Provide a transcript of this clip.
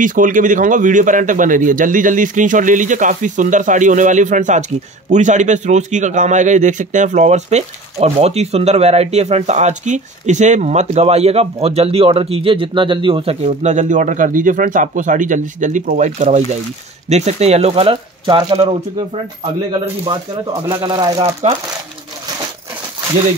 Piece खोल के भी दिखाऊंगा, वीडियो पर एंड तक बने रहिए। जल्दी जल्दी स्क्रीनशॉट ले लीजिए। काफी सुंदर साड़ी होने वाली है फ्रेंड्स आज की। पूरी साड़ी पे स्वारोवस्की का काम आएगा, ये देख सकते हैं फ्लावर्स पे, और बहुत ही सुंदर वैरायटी है फ्रेंड्स आज की। इसे मत गवाइएगा, बहुत जल्दी ऑर्डर कीजिए, जितना जल्दी हो सके उतना जल्दी ऑर्डर कर दीजिए फ्रेंड्स, आपको साड़ी जल्दी से जल्दी प्रोवाइड करवाई जाएगी। देख सकते हैं येलो कलर, 4 colour हो चुके हैं फ्रेंड्स। अगले कलर की बात करें तो अगला कलर आएगा आपका, ये देखिए।